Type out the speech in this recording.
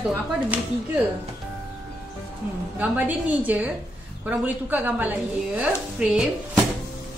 Tu, aku ada beli tiga. Gambar dia ni je. Korang boleh tukar gambar lain dia. Frame.